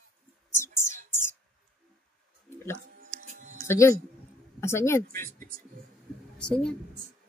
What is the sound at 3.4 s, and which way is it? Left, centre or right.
Music, right.